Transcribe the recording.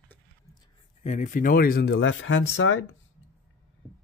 And if you notice on the left hand side,